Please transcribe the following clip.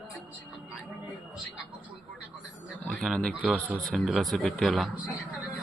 এখানে দেখতে পাচ্ছ স্যান্ডেল আছে পেটিয়ালা।